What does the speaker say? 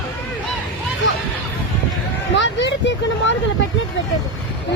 మా వీడు తీయకుండా మామూలుగా పెట్టినట్టు పెట్టేది.